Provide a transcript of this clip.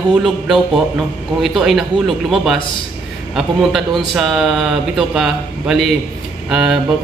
Nahulog daw po, no? Kung ito ay nahulog, lumabas, pumunta doon sa bituka, bali.